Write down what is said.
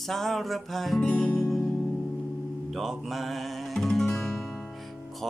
สารพัน ดอกไม้ ขอ